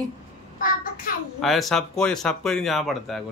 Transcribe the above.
पापा खाली। अरे सबको सबको एक जाना पड़ता है।